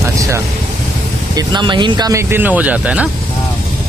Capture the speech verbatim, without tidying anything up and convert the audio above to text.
अच्छा, इतना महीन काम एक दिन में हो जाता है ना? हाँ।